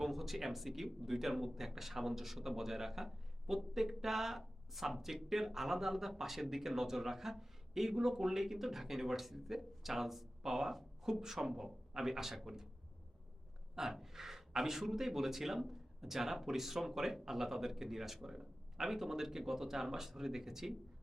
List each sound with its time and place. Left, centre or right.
0.0 s a man's voice: centre
13.7 s a man's voice: centre